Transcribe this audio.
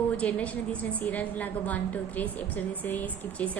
Generation తీసిన serials లాగా 1, 2, 3 episode తీసి స్కిప్ చేసి.